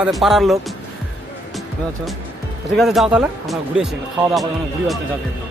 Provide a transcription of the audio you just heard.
আমাদের পাড়ার লোক, বুঝতে পারছো? ঠিক আছে, যাও তাহলে, আমরা ঘুরে আসি, খাওয়া দাওয়া করে ঘুরে আসতে যাবে।